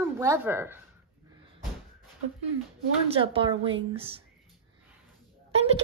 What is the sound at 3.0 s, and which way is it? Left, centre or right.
Speech, right.